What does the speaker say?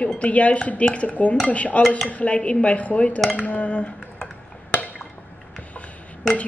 Je op de juiste dikte komt. Als je alles er gelijk in bij gooit, dan wordt hij